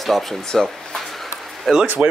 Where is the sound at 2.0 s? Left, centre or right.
Right.